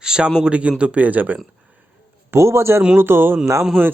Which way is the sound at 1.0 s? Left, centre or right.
Right.